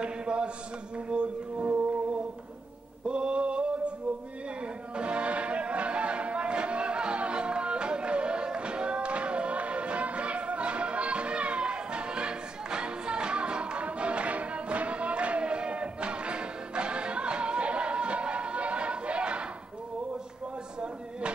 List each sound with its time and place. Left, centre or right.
0.0 s a sound: right
0.9 s speech: right
3.1 s mantra: right
4.9 s music: right